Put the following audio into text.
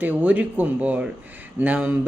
ഒരുക്കുമ്പോൾ നാം.